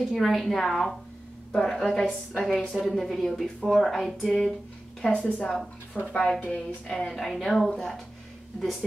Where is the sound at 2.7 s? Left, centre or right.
Centre.